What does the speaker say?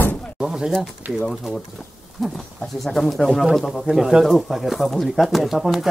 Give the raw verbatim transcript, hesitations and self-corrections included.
¿Vamos allá? Sí, vamos a Huerta. Así sacamos una foto cogiendo estoy- para que para publicarte, para ponerte.